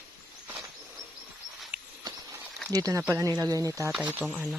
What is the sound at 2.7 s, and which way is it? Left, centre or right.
Speech, right.